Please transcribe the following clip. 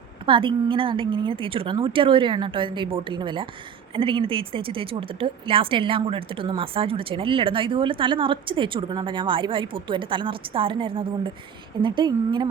അപ്പോൾ അതിങ്ങനെ കണ്ട് ഇങ്ങനെ ഇങ്ങനെ തേച്ച് കൊടുക്കണം. 160 രൂപയാണ് കേട്ടോ ഇതിന്റെ ഈ ബോട്ടിലിന് വില. എന്നിട്ട് ഇങ്ങനെ തേച്ച് തേച്ച് തേച്ച് കൊടുത്തിട്ട് ലാസ്റ്റ് എല്ലാം കൂടെ എടുത്തിട്ടൊന്ന് മസാജ് കൂടെ ചെയ്യണം. എല്ലായിടത്തും ഇതുപോലെ തല നിറച്ച് തേച്ച് കൊടുക്കണം കേട്ടോ. ഞാൻ വാരി വാരി പൊത്തു, എന്റെ തല നിറച്ച് താരനായിരുന്നു അതുകൊണ്ട്. എന്നിട്ട് ഇങ്ങനെ.